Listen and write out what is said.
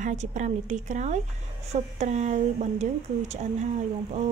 ហែលជា5នាទីក្រោយ ស៊ុបត្រាវរបស់យើងគឺឆ្អិនហើយបងប្អូន។